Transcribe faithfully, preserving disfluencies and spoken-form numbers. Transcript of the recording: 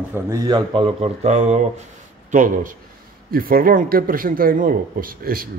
Manzanilla, el Palo Cortado, todos. ¿Y Forlón qué presenta de nuevo? Pues es